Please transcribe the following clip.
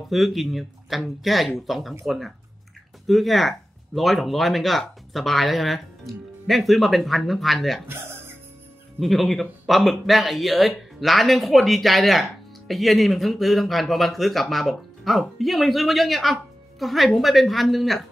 ซื้อกินกันแค่อยู่ 2-3 คนอ่ะ ซื้อแค่100-200มันก็สบายแล้วใช่ไหม แม่งซื้อมาเป็นพันทั้งพันเลยอ่ะ ปลาหมึกแม่งไอ้เหี้ยเอ้ยร้านแม่งโคตรดีใจเลยอ่ะไอ้เหี้ยนี่มันทั้งซื้อทั้งพันพอมันซื้อกลับมาบอกเอ้าเหี้ยมันซื้อมาเยอะเงี้ยเอ้าก็ให้ผมไปเป็นพันนึงเนี่ย